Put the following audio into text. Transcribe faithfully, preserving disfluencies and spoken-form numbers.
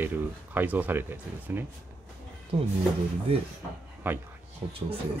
る改造されたやつですね。とニードルではいはい。こう調整。